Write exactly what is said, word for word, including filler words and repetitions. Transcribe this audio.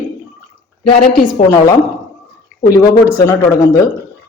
ഒരു അര ടീസ്പൂണോളം ഉലുവ പൊടിച്ചാണ് ഇട്ട് കൊടുക്കുന്നത്.